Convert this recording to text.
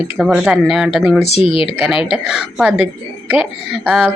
പോലെ തന്നെ വേണ്ട നിങ്ങൾ ചീകിയെടുക്കാനായിട്ട്. പതുക്കെ.